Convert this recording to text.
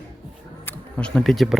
Можна підібрати.